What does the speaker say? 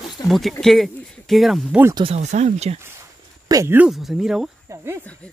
Vos, qué gran bulto esa osada, mucha. Peludo se mira vos. Ya ves, a ver.